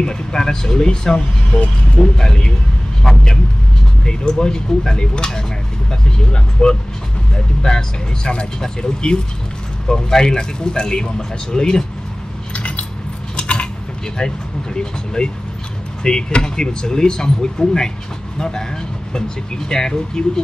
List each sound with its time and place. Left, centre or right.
0.0 s a man's voice: centre
12.5 s keys jangling: left
13.4 s cutlery: left
14.1 s speech: centre